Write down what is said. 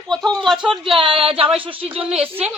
প্রথম বছর জামাই ষষ্ঠীর জন্য এসছে।